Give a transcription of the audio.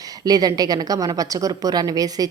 లేదంటే కనుక మన పచ్చకర్పూరాన్ని వేసి.